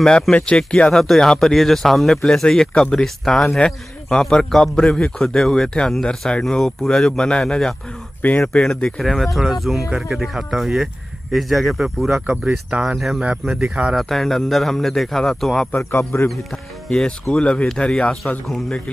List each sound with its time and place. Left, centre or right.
0.3 s speech: centre
6.4 s speech: centre
8.9 s speech: centre
12.3 s speech: centre
12.8 s speech: centre
15.8 s speech: left
16.9 s speech: centre